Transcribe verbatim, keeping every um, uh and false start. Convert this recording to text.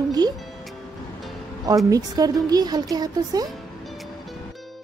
दूंगी और मिक्स कर दूंगी हल्के हाथों से।